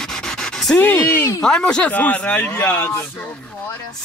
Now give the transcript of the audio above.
Sim! Ai, meu Jesus! Caralho, viado. Tô fora.